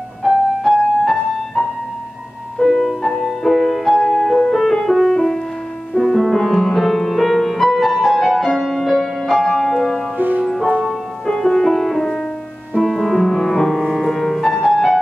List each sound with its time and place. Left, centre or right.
0.2 s music: centre
10.1 s music: right
10.4 s music: centre